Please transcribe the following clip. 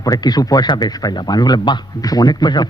পরে কিছু পয়সা বেশ পাইলাম। আমি বলে বাহ, অনেক পয়সা।